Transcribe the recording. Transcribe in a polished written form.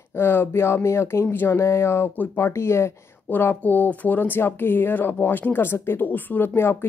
ब्याह में या कहीं भी जाना है या कोई पार्टी है और आपको फ़ौरन से आपके हेयर आप वॉश नहीं कर सकते, तो उस सूरत में आपके।